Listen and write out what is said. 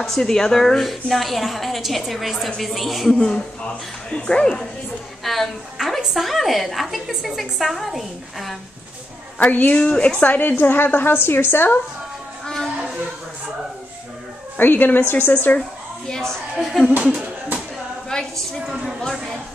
To the other? Not yet. I haven't had a chance. Everybody's so busy. Mm-hmm. Great. I'm excited. I think this is exciting. Are you excited to have the house to yourself? Are you going to miss your sister? Yes. I can sleep on her waterbed.